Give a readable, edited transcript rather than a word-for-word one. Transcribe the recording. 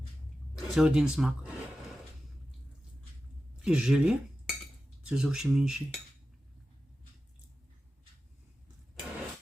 Це один смак. І желе це зовсім інший.